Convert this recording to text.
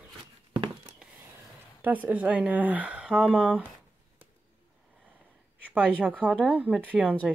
Das ist eine Hama Speicherkarte mit 64.